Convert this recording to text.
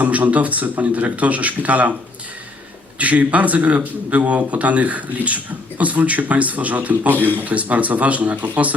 Samorządowcy, panie dyrektorze szpitala. Dzisiaj bardzo wiele było podanych liczb. Pozwólcie Państwo, że o tym powiem, bo to jest bardzo ważne jako poseł.